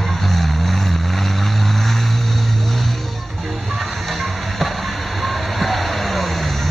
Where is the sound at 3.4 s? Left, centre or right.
Centre.